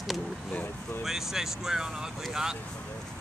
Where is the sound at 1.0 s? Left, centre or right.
Centre.